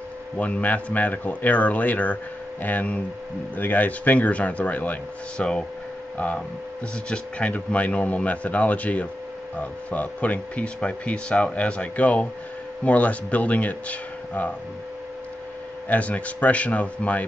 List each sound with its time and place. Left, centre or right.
0.4 s speech: left
15.9 s speech: left